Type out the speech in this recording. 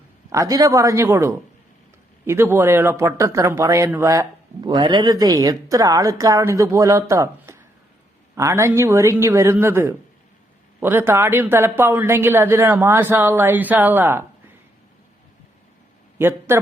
അതിനെ പറഞ്ഞുകൊടു. ഇതുപോലെയുള്ള പൊട്ടത്തരം പറയാൻ വരരുതേ. എത്ര ആൾക്കാരാണ് ഇതുപോലത്തെ അണഞ്ഞു ഒരുങ്ങി വരുന്നത്. ഒരു താടിയും തലപ്പാവുണ്ടെങ്കിൽ അതിനാണ് മാഷാ അല്ലാ ഇൻഷാ അല്ലാ. എത്ര.